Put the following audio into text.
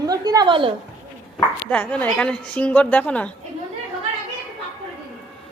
সুন্দর কি না বলো? দেখো না এখানে সিংহর, দেখো না।